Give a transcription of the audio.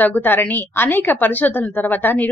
తగ్గుతారని అనేక పరిశోధనల తర్వాత.